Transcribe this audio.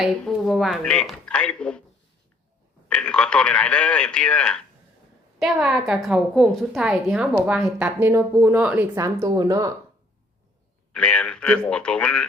ปู่บ่ว่าง เลข เนาะ ไทยเป็นขอโทษหลายๆเด้อ FC เด้อ แต่ว่าก็เข้าโค้งสุดท้ายที่เฮาบอกว่าให้ตัดแน่เนาะปู่เนาะ เลขสามตัวเนาะ แม่น โอ้ ตัวมัน